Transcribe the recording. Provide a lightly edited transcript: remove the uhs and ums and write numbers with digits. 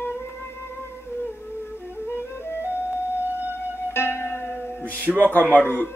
牛若丸。